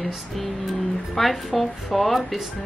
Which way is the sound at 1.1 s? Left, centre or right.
Centre.